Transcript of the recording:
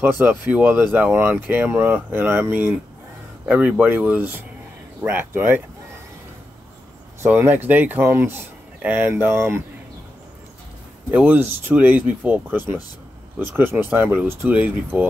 Plus a few others that were on camera, and I mean, everybody was racked, right? So the next day comes, and it was 2 days before Christmas. It was Christmas time, but it was 2 days before.